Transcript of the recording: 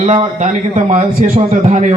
ಎಲ್ಲ ದಾನಿಗಿಂತ ವಿಶೇಷವಾದ ದಾನ.